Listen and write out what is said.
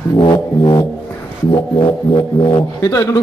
Itu nunduk.